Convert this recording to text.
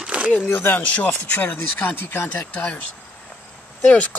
I'm going to kneel down and show off the tread of these ContiContact tires. They're as